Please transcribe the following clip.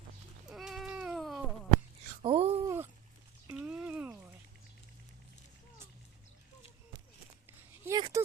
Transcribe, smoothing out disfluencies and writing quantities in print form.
О, о. Як тут.